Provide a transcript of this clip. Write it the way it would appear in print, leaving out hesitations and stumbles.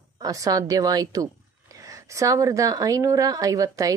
ಅಸಾಧ್ಯವಾಯಿತು. 1555.